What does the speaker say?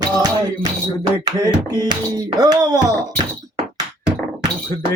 পাই। মুখ দেখে কি, ও বাবা, মুখ।